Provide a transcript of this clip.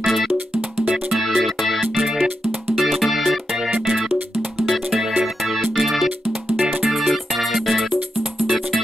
(no speech)